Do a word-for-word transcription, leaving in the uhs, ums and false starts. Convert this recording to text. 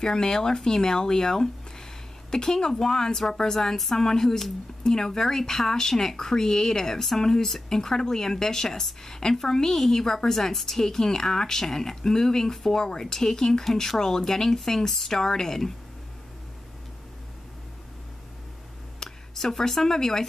You're male or female, Leo. The King of Wands represents someone who's, you know, very passionate, creative, someone who's incredibly ambitious. And for me, he represents taking action, moving forward, taking control, getting things started. So for some of you, I